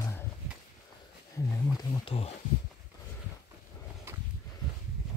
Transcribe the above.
Hei le mo te mo to.